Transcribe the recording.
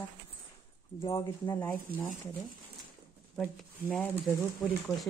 Blog इतना like ना करे, बट मैं ज़रूर पूरी कोशिश।